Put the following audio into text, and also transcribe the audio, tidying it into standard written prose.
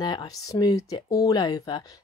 There, I've smoothed it all over.